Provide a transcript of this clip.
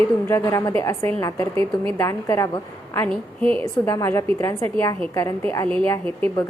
तुमच्या घरामध्ये असेल ना तर ते तुम्ही दान करावं. आणि हे सुद्धा माझ्या पितरांसाठी आहे, कारण ते आलेले आहेत ते बघा.